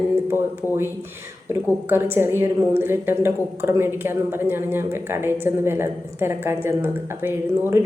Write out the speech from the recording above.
ഇപ്പോൾ പോയി ഒരു കുക്കർ, ചെറിയൊരു 3 ലിറ്ററിന്റെ കുക്കർ മേടിക്കാമെന്നും പറഞ്ഞാണ് ഞാൻ കടയിൽ ചെന്ന് വില തിരക്കാൻ ചെന്നത്. അപ്പോൾ 700.